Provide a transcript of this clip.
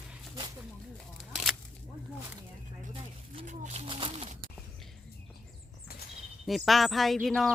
นี่ป่าไผ่พี่น้อง